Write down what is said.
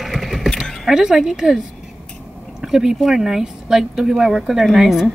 I just like it because the people are nice. Like, the people I work with are nice.